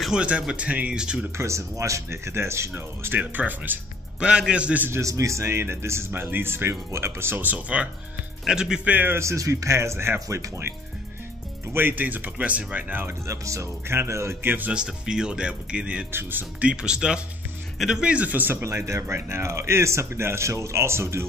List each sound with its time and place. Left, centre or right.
0.2 s speech: centre
1.3 s speech: right
2.7 s speech: right
4.2 s speech: centre
5.0 s speech: right; by 8.8 s centre
8.8 s speech: right
9.2 s a man's voice: right
10.2 s a man's voice: right
11.7 s speech: right
13.3 s a man's voice: right
14.4 s speech: right
14.7 s speech: centre
16.1 s speech: right
18.6 s speech: right